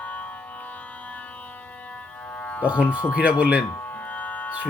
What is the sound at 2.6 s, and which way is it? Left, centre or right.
Speech, right.